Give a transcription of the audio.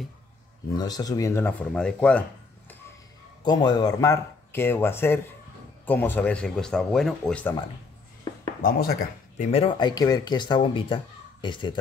No está subiendo en la forma adecuada. ¿Cómo debo armar? ¿Qué debo hacer? ¿Cómo saber si algo está bueno o está malo? Vamos acá. Primero hay que ver que esta bombita esté